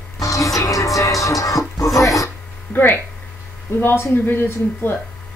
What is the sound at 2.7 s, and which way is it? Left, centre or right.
A woman's voice, left.